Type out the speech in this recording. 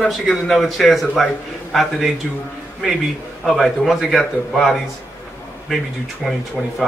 Them should get another chance at life after they do maybe, all right, the ones that got the bodies, maybe do 20, 25.